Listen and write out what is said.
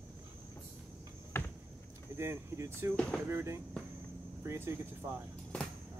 And then you do 2 of everything, 3 until you get to 5.